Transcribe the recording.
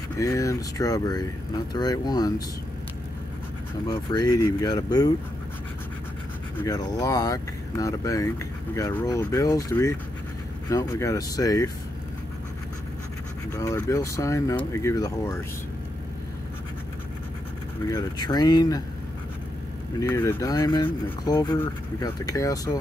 And a strawberry. Not the right ones. How about for 80? We got a boot. We got a lock, not a bank. We got a roll of bills, do we? No, we got a safe. Dollar bill sign? No, they give you the horse. We got a train. We needed a diamond and a clover. We got the castle.